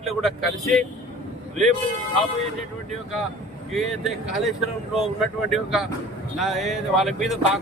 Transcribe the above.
కూడా కలిసి రేపు రాబోయేటటువంటి ఒక ఏదైతే కాళేశ్వరంలో ఉన్నటువంటి ఒక వాళ్ళ మీద.